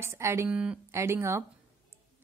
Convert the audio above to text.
Adding up.